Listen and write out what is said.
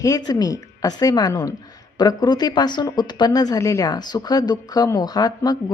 हेच मी असे मानून प्रकृतीपासून उत्पन्न झालेल्या सुख दुःख मोहात्मक.